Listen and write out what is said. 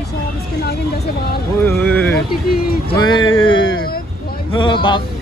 इसके नागिन जैसे बाल। ओए ओए।